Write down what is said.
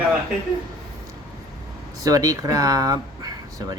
สวัสดีครับ สวัส